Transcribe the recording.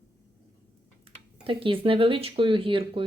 Такі з невеличкою гіркою.